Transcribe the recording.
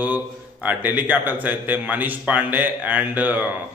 Delhi Capitals అయితే Manish Pandey and.